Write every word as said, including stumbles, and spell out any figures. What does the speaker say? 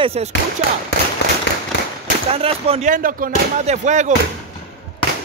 Se escucha. Están respondiendo con armas de fuego.